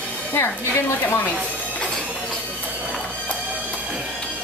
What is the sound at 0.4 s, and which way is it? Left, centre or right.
Speech, left.